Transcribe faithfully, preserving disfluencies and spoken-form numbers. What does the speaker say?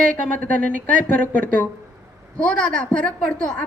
एका मतदानाने काय फरक पडतो? हो दादा, फरक पडतो.